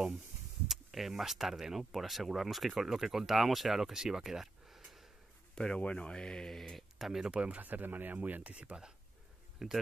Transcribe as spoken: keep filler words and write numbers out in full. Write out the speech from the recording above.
eh, más tarde, ¿no? Por asegurarnos que lo que contábamos era lo que se iba a quedar. Pero bueno, eh, también lo podemos hacer de manera muy anticipada. Entonces,